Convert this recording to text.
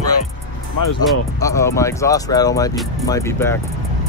Might as well. Uh-oh, my exhaust rattle might be back.